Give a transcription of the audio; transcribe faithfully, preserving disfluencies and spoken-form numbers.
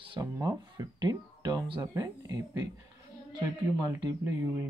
Sum of fifteen terms of an A P. So if you multiply, you will